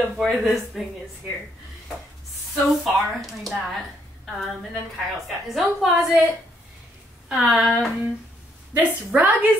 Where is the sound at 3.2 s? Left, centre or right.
Centre.